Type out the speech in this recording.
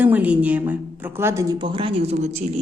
Лініями, прокладені по гранях золоті лінії.